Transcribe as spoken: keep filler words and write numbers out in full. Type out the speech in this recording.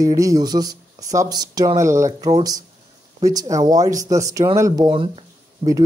D uses substernal electrodes, which avoids the sternal bone between.